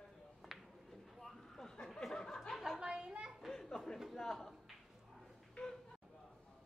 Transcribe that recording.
係咪咧？到你啦。